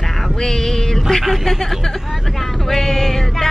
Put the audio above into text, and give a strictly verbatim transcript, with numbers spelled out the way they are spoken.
Otra vuelta. Otra vuelta.